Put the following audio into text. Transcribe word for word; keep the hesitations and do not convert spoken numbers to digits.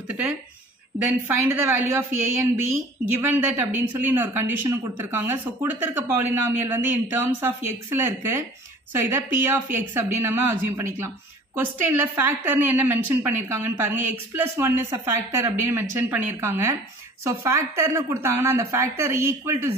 கொடுத்துட்டு then find the value of a and b given that அப்படின்னு சொல்லி இன்னொரு கண்டிஷனும் கொடுத்துருக்காங்க. ஸோ கொடுத்துருக்க பாலினாமியல் வந்து in terms of எக்ஸில் இருக்குது. ஸோ இதை P of X அப்படின்னு நம்ம அசியூம் பண்ணிக்கலாம். கொஸ்டினில் ஃபேக்டர்னு என்ன மென்ஷன் பண்ணியிருக்காங்கன்னு பாருங்கள். X plus one is a factor அப்படின்னு மென்ஷன் பண்ணியிருக்காங்க. ஸோ ஃபேக்டர்னு கொடுத்தாங்கன்னா அந்த factor equal to.